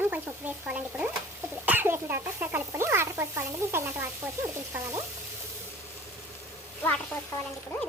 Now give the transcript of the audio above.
కొంచెం ఉప్పు వేసుకోవాలండి. ఇప్పుడు ఉప్పు వేసిన తర్వాత ఒకసారి కలుపుకొని వాటర్ పోసుకోవాలండి. దీనికి తగినంత వాటర్ పోసి ఉడికించుకోవాలి. వాటర్ పోసుకోవాలండి. ఇప్పుడు.